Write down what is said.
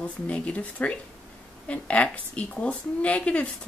Negative 3 and x equals negative